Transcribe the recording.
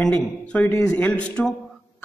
Bending. So it is helps to